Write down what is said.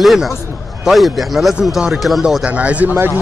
علينا. طيب إحنا لازم نطهر الكلام دوت، إحنا عايزين مجلس.